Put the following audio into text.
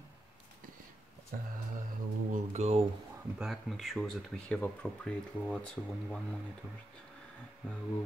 We will go back, make sure that we have appropriate loads on one monitor. We